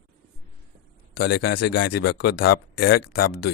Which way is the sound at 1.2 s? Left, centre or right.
Left.